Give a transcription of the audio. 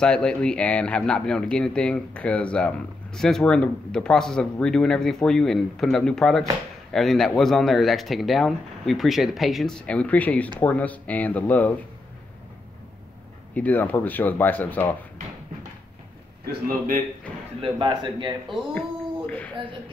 Site lately and have not been able to get anything because since we're in the process of redoing everything for you and putting up new products, everything that was on there is actually taken down. We appreciate the patience and we appreciate you supporting us and the love. He did it on purpose to show his biceps off. Just a little bit, just a little bicep game. Ooh, the bicep.